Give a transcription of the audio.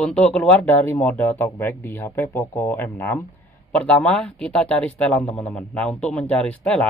Untuk keluar dari mode TalkBack di HP Poco M6, pertama kita cari setelan teman-teman. Nah, untuk mencari setelan